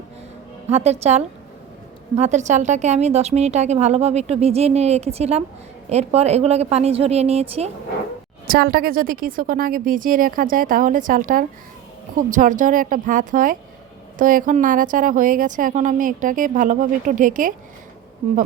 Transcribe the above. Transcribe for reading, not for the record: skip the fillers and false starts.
ভাতের চাল। ভাতের চালটাকে আমি 10 মিনিট আগে ভালোভাবে একটু ভিজিয়ে নিয়ে রেখেছিলাম। এরপর এগুলোকে পানি ঝরিয়ে নিয়েছি। চালটাকে যদি কিছুক্ষণ আগে ভিজিয়ে রাখা যায় তাহলে চালটার খুব ঝরঝরে একটা ভাত হয়। তো এখন নাড়াচাড়া হয়ে গেছে। এখন আমি এটাকে ভালোভাবে একটু ঢেকে।